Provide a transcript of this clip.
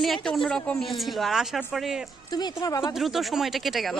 একটা অন্যরকম ইয়ে ছিল, আর আসার পরে তুমি তোমার বাবা দ্রুত সময়টা কেটে গেল।